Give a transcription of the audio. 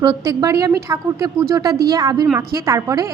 প্রত্যেকবারই আমি ঠাকুরকে পুজোটা দিয়ে আবির মাখিয়ে তারপরে